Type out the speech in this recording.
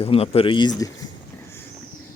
На переїзді.